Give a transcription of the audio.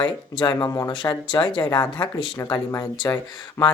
জয় মা মনসার জয়, জয় রাধা কৃষ্ণ কালী মায়ের জয়। মা।